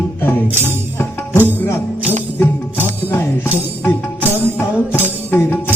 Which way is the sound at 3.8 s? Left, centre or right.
Left.